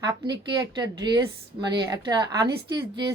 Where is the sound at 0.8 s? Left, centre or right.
Centre.